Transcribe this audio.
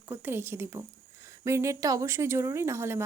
করতে রেখে দিব। মেরিনেটটা অবশ্যই জরুরি, না হলে।